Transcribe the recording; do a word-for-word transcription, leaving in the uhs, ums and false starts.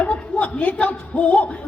ว่าพวกนี้เจ้าชู้